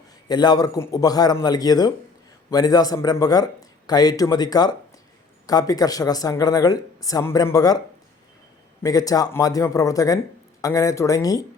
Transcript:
എല്ലാവർക്കും ഉപഹാരം നൽകിയത്. വനിതാ സംരംഭകർ, കയറ്റുമതിക്കാർ, കാപ്പി കർഷക സംഘടനകൾ, സംരംഭകർ, മികച്ച മാധ്യമപ്രവർത്തകൻ, അങ്ങനെ തുടങ്ങി.